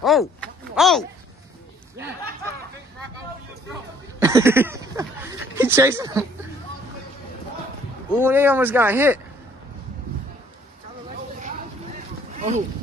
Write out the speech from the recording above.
Oh! Oh! He chasing him. Oh, they almost got hit. Oh.